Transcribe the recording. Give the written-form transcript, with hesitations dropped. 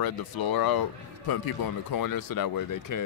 Spread the floor out, putting people in the corner so that way they can't.